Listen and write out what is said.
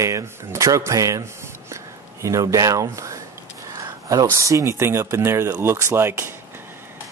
And the truck pan, you know, down. I don't see anything up in there that looks like